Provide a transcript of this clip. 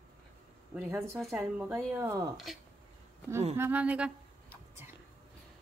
우리 현수 잘 먹어요. Mama đi con. 자.